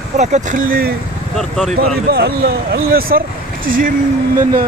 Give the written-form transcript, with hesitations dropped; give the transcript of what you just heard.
راه كتخلي دار الضريبة على اليسار، تجي من.